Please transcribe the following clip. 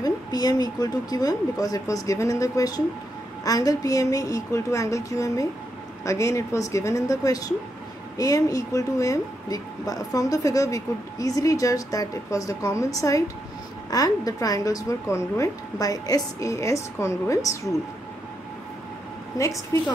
PM equal to QM because it was given in the question. Angle PMA equal to angle QMA, again it was given in the question. AM equal to AM, from the figure we could easily judge that it was the common side and the triangles were congruent by SAS congruence rule. Next we come